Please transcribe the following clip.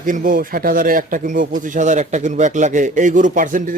কিনবো 60,000-এ, একটা কিনবো 25,000, একটা কিনবো 1 লাখে। এই গরু পার্সেন্টেজ।